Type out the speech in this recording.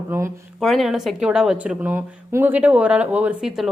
இருக்கணும், குழந்தைய நல்லா செக்யூர்டாக வச்சுருக்கணும். உங்ககிட்ட ஒவ்வொரு சீத்தலோ.